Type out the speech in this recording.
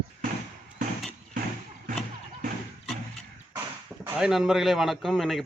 Hi நண்பர்களே, வணக்கம். இன்னைக்கு